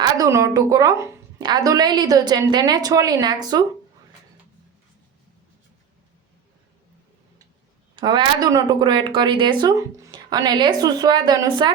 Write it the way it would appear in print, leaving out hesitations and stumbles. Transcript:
આદુનો ટુકડો. આદુ લઈ લીધો છે અને તેને છોલી નાખશું. હવે આદુનો ટુકડો એડ કરી દઈશું અને લેશું સ્વાદ અનુસાર.